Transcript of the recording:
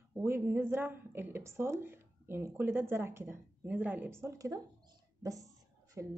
وبنزرع الابصال، يعني كل ده اتزرع كده، بنزرع الابصال كده بس في.